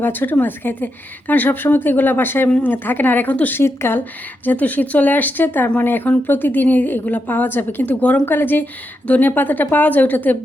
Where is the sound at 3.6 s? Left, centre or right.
Left.